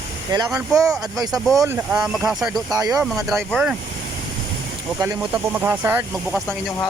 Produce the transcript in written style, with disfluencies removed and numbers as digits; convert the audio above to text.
Kailangan po, advisable, mag-hazard tayo mga driver. Huwag kalimutan po mag-hazard, magbukas ng inyong